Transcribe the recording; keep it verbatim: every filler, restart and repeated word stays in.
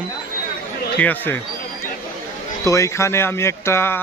ঠিক আছে। তো এইখানে আমি একটা।